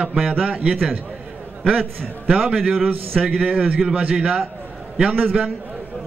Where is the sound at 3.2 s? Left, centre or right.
Right.